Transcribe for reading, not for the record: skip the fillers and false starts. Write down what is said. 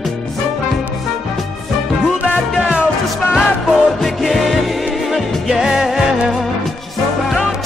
Ooh, that girl's just fine for picking, yeah. Don't